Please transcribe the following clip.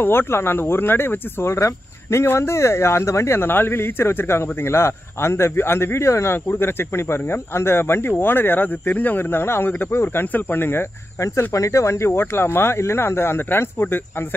ஓட்டலாம். நான் அந்த ஒரு நடையை வச்சு சொல்கிறேன். நீங்கள் வந்து அந்த வண்டி அந்த 4 வீல் ஈச்சர் வச்சிருக்காங்க பார்த்தீங்களா, அந்த வீடியோ நான் கொடுக்குறேன், செக் பண்ணி பாருங்க. அந்த வண்டி ஓனர் யாராவது தெரிஞ்சவங்க இருந்தாங்கன்னா அவங்க கிட்ட போய் ஒரு கன்சல்ட் பண்ணுங்க. கன்சல்ட் பண்ணிட்டு வண்டி ஓட்டலாமா இல்லைன்னா அந்த டிரான்ஸ்போர்ட் அந்த.